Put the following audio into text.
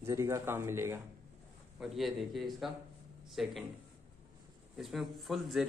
जरी का काम मिलेगा। और ये देखिए इसका सेकंड, इसमें फुल जरी।